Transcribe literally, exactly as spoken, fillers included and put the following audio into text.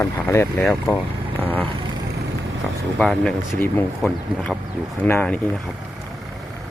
านผาแรดแล้วก็อ่า กลับสู่บ้านเนินสิริมงคลนะครับ อยู่ข้างหน้านี้นะครับ